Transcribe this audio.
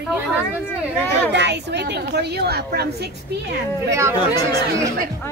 Hilda is waiting for you from 6 p.m. Yeah, from 6 p.m.